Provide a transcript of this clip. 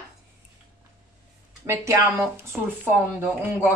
Mettiamo sul fondo un goccio.